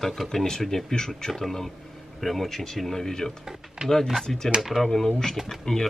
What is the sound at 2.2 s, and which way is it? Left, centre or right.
Speech, centre.